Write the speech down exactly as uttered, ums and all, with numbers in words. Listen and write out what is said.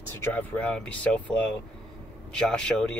To drive around, be SoFlo, Josh Odie.